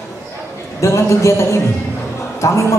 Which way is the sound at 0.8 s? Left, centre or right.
Left.